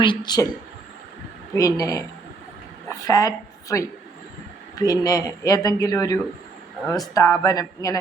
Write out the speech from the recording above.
ഉഴിച്ചിൽ, പിന്നെ fat free, പിന്നെ ഏതെങ്കിലുമൊരു സ്ഥാപനം ഇങ്ങനെ.